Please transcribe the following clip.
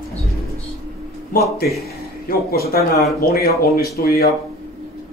Matti, joukkueessa tänään monia onnistujia.